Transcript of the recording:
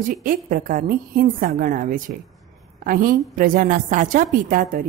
એક પ્રકારની હિંસા ગણાવે છે. અહીં પ્રજાના સાચા પિતા તરીકે.